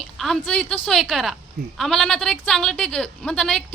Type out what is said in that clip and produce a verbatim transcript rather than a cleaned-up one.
आमचं इथं सोय करा आम्हाला ना तर एक चांगलं ठिक म्हणताना एक.